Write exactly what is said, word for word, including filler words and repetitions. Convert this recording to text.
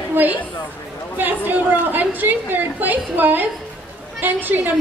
Place. Best overall entry, third place was entry number.